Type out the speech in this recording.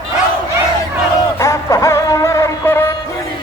এক হও, লড়াই করো।